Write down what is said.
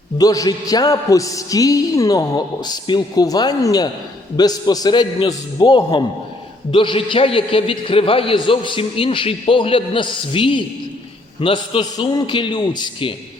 До життя постійного спілкування безпосередньо з Богом, до життя, яке відкриває зовсім інший погляд на світ, на стосунки людські.